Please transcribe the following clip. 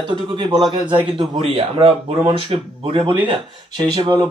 এতটুকুকে বলা যায় কিন্তু বুড়িয়া। আমরা বুড়ো মানুষকে বুড়ে বলি না, সেই হিসেবে হলো।